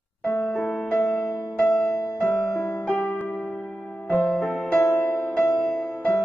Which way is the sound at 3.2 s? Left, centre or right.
Centre.